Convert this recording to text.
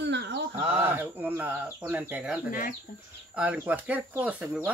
Una hoja. Ah, una integrante de en cualquier cosa, mi.